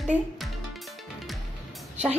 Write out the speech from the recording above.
हैं। शाही।